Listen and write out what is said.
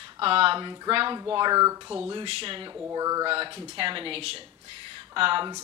Groundwater pollution or contamination.